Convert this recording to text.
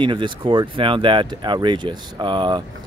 Of this court found that outrageous.